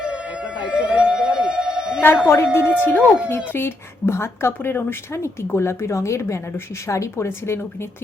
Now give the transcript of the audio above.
তার পরের দিনই ছিল অভিনেত্রীর ভাত কাপড়ের অনুষ্ঠান। একটি গোলাপি রঙের বেনারসি শাড়ি পরেছিলেন অভিনেত্রী।